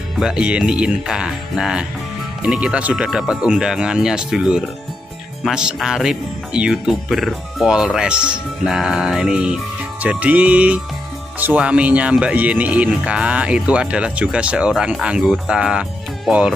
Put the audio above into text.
Mbak Yeni Inka. Nah, ini kita sudah dapat undangannya sedulur. Mas Arif, YouTuber Polres. Nah, ini jadi suaminya Mbak Yeni Inka itu adalah juga seorang anggota Polres.